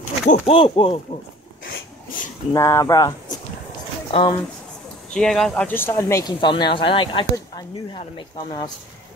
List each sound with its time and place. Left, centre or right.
0.3 s speech: left
2.5 s speech: centre
5.1 s speech: centre